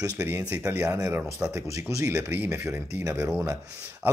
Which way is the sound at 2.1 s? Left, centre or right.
Centre.